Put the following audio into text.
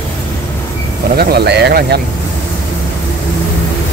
Và nó rất là lẹ, rất là nhanh.